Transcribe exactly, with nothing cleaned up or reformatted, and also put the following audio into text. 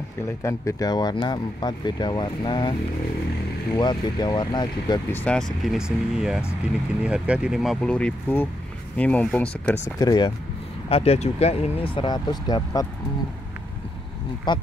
Pilihkan beda warna, empat beda warna, dua beda warna juga bisa, segini-sini ya, segini-gini, harga di lima puluh ribu. Ini mumpung seger-seger ya. Ada juga ini seratus dapat empat.